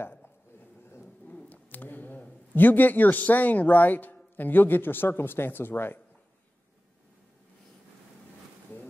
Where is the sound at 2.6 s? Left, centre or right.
Left.